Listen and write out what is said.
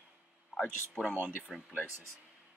I just put them on different places.